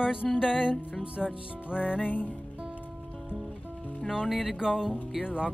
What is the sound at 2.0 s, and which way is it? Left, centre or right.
Music, left.